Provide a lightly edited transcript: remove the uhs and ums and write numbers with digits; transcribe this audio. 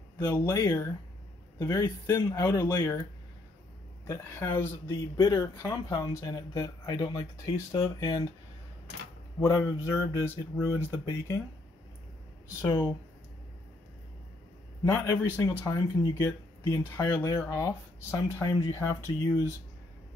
The layer, the very thin outer layer that has the bitter compounds in it that I don't like the taste of, and what I've observed is it ruins the baking. So not every single time can you get the entire layer off. Sometimes you have to use